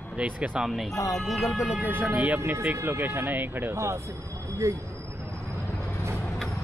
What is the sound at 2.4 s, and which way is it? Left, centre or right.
Speech, right.